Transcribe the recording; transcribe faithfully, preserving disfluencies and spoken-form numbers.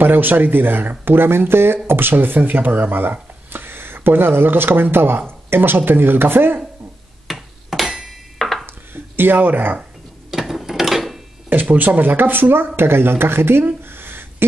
Para usar y tirar, puramente obsolescencia programada. Pues nada, lo que os comentaba, hemos obtenido el café y ahora expulsamos la cápsula que ha caído al cajetín.